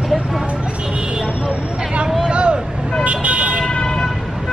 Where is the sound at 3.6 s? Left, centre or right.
Left.